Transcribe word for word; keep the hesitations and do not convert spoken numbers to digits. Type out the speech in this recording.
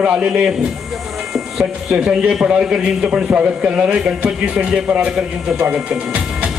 आलेले स- संजय पडारकरजींचं पण स्वागत करणार आहे. गणपतजी संजय पराडकरजींचं स्वागत करतो.